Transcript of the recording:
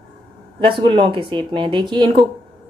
रसगुल्लों के शेप में है। देखिए इनको।